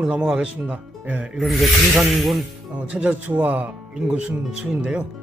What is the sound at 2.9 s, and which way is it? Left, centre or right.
Speech, right.